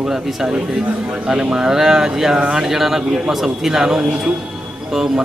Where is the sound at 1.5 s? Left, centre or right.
Centre.